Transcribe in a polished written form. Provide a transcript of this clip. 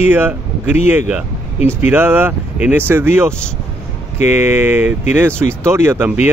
Griega, inspirada en ese dios que tiene su historia también.